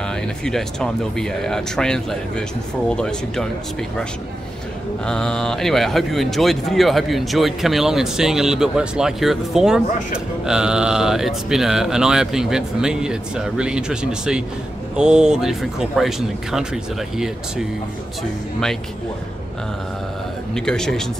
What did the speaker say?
In a few days' time, there'll be a translated version for all those who don't speak Russian. Anyway, I hope you enjoyed the video. I hope you enjoyed coming along and seeing a little bit what it's like here at the forum. It's been an eye-opening event for me. It's really interesting to see all the different corporations and countries that are here to make negotiations.